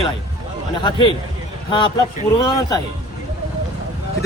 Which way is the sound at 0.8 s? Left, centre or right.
Centre.